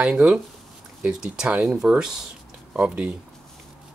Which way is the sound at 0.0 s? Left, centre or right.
Centre.